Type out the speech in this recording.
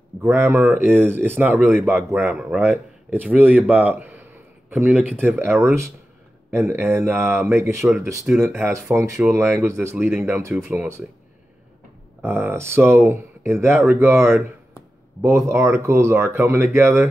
Grammar it's not really about grammar, right? It's really about communicative errors and making sure that the student has functional language that's leading them to fluency. So in that regard, both articles are coming together.